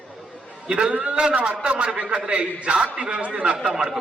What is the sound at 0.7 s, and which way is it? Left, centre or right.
A man's voice, right.